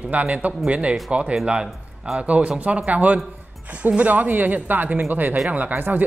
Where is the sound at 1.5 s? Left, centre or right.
Centre.